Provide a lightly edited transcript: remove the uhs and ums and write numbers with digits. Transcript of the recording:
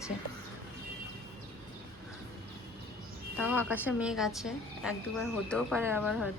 তাও আকাশে মেঘ আছে, এক দুবার হতেও পারে আবার হয়তো।